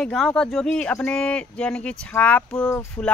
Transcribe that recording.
गांव का जो भी अपने यानी कि छाप फुला।